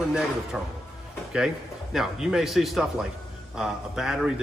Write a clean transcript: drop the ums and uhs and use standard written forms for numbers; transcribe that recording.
And negative terminal, okay? Now, you may see stuff like a battery.